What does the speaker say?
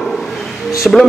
Sebelum